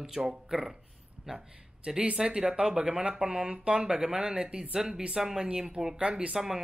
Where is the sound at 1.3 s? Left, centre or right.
Right.